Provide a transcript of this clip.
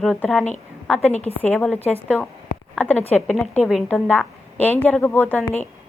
రుద్రాని అతనికి సేవలు చేస్తూ అతను చెప్పినట్టే వింటుందా? ఏం జరగబోతుంది?